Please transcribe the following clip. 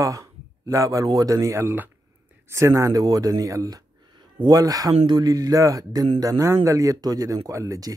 Laaɓal woodanii Allah, senaande woodanii Allah. Walhamdulillah, denndaangal yettooje ɗen ko Allah jeyi.